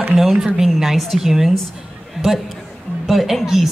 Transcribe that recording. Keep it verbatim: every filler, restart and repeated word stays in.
Known for being nice to humans, but but and geese.